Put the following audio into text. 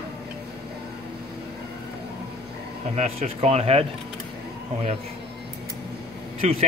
And that's just gone ahead. And we have two